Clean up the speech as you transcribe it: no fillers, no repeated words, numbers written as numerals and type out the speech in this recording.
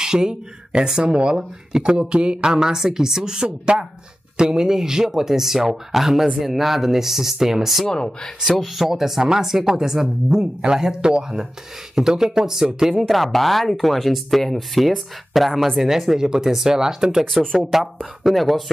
Puxei essa mola e coloquei a massa aqui. Se eu soltar, tem uma energia potencial armazenada nesse sistema, sim ou não? Se eu solto essa massa, o que acontece? Ela, bum, ela retorna. Então, o que aconteceu? Teve um trabalho que um agente externo fez para armazenar essa energia potencial elástica, tanto é que se eu soltar, o negócio